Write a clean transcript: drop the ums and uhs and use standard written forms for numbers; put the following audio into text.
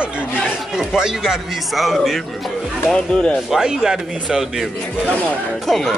Don't do me that. Why you got to be so different, bro? Don't do that, bro. Why you got to be so different, bro? Come on, bro. Come on.